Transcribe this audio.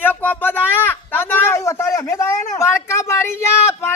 કોમ બધા આયા. કોણ આવ્યું અત્યારે? અમે જ આયા ને. પાળકા મારી ગયા.